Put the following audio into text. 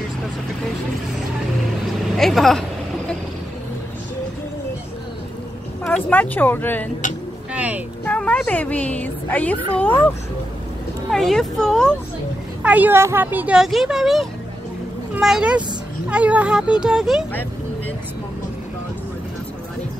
Specifications. Ava. How's my children? Hey. How are my babies? Are you full? Are you full? Are you a happy doggy, baby? Midas, are you a happy doggy? I have convinced Mom loves the dogs more than us already.